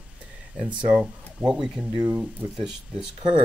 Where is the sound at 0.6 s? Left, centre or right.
Right.